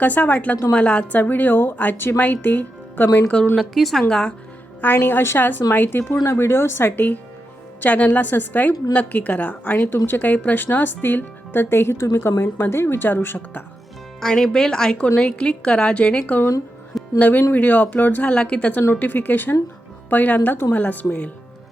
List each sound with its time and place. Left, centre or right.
0.0 s a woman's voice: left
3.5 s a woman's voice: centre
4.1 s speech: centre
5.0 s speech: left
6.9 s a woman's voice: left
9.7 s speech: left
13.1 s speech: left
14.2 s a woman's voice: centre; by 18.3 s left
18.3 s a woman's voice: left
18.9 s a woman's voice: left